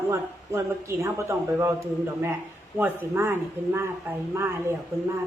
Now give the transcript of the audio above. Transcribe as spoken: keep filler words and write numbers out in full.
งวดงวดเมื่อกี้นี่เราบ่ต้องไปเว้าถึงดอกแม่ งวดสิมานี่เพิ่นมาไปมาแล้วเพิ่นมา